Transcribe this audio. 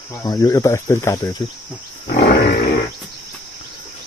यो यता यस्तरी काटेपछि।